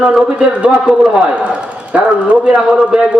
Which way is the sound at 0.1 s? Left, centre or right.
Centre.